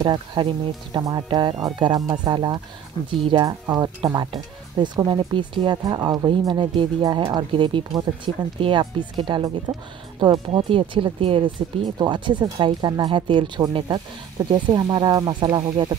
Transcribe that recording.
अदरक, हरी मिर्च, टमाटर और गरम मसाला, जीरा और टमाटर। तो इसको मैंने पीस लिया था और वही मैंने दे दिया है। और ग्रेवी बहुत अच्छी बनती है, आप पीस के डालोगे तो बहुत ही अच्छी लगती है रेसिपी। तो अच्छे से फ्राई करना है तेल छोड़ने तक। तो जैसे हमारा मसाला हो गया तो।